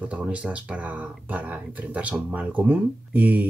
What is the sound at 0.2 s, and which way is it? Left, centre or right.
Speech, right.